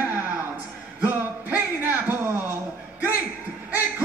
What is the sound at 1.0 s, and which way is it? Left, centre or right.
Speech, right.